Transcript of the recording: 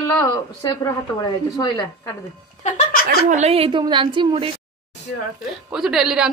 ସେଫ୍ର ହାତ ଭଳିଆ ହେଇଛି, ସଇଲା, କାଟିଦେ। ଏଟା ଭଲ ହିଁ ହେଇଥିବ, ମୁଁ ଜାଣିଛି। ମୁଁ ଟିକେ କହୁଛି ଡେଲି।